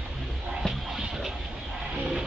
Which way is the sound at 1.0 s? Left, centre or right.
Centre.